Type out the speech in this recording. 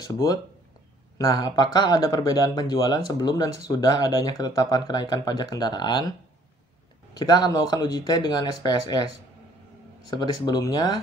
Tersebut. Nah, apakah ada perbedaan penjualan sebelum dan sesudah adanya ketetapan kenaikan pajak kendaraan? Kita akan melakukan uji T dengan SPSS. Seperti sebelumnya,